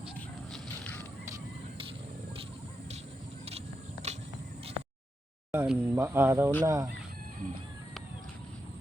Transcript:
Maaraw na.